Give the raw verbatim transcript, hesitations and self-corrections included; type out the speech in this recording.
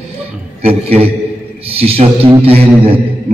Perché si sottintende.